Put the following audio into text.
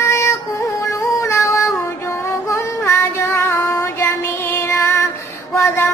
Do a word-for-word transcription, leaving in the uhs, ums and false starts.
يقولون واهجرهم هجرا جميلا.